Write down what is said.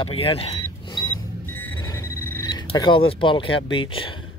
Again. I call this Bottlecap Beach.